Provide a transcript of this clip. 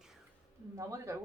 나머지.